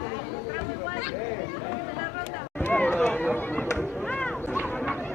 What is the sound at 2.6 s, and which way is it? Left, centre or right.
Run, left.